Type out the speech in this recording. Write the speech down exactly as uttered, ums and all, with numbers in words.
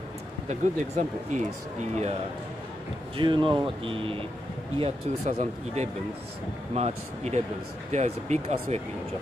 The good example is the uh, do you know the year two thousand eleven, March eleventh, there is a big earthquake in Japan.